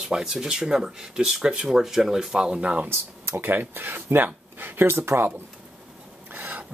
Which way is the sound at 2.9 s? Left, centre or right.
Right.